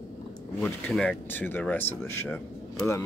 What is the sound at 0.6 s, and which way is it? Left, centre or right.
Speech, centre.